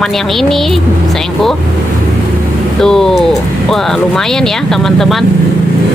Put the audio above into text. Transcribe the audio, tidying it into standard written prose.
Yang ini sayangku. Tuh, wah lumayan ya teman-teman.